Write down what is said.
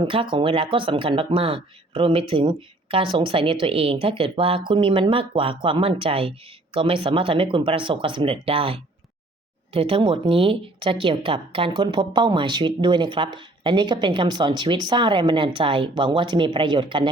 ค่าของเวลาก็สำคัญมากๆ รวมไปถึงการสงสัยในตัวเอง ถ้าเกิดว่าคุณมีมันมากกว่าความมั่นใจ ก็ไม่สามารถทำให้คุณประสบความสำเร็จได้ โดยทั้งหมดนี้จะเกี่ยวกับการค้นพบเป้าหมายชีวิตด้วยนะครับ และนี่ก็เป็นคำสอนชีวิตสร้างแรงบันดาลใจ หวังว่าจะมีประโยชน์กันนะ